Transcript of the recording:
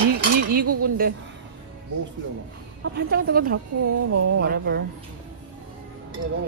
이구군데. 뭐 쓰려나? 아, 반찬 같은 거 닫고 뭐 whatever.